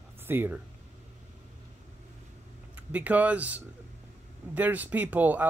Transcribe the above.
Theater. Because there's people out